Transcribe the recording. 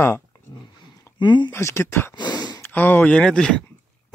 맛있겠다. 아우, 얘네들이.